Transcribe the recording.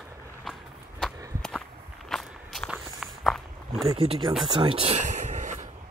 Und der geht die ganze Zeit.